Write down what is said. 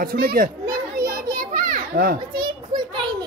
सुने क्या? मैंने तो ये दिया था। हाँ। उसे खुलता ही नहीं।